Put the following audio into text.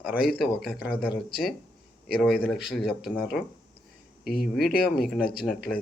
రైతు ఒక ఎకరా ధర వచ్చి 25 లక్షలు చెప్తున్నారు. ఈ వీడియో మీకు నచ్చినట్లయితే.